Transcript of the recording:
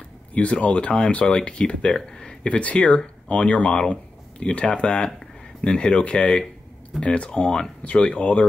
Use it all the time, so I like to keep it there. If it's here on your model, you can tap that and then hit OK, and it's on. It's really all there